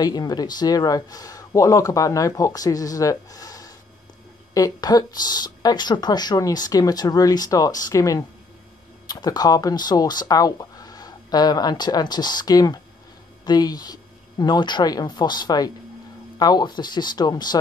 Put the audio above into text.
That it's zero. What I like about NoPox is that it puts extra pressure on your skimmer to really start skimming the carbon source out, and to skim the nitrate and phosphate out of the system.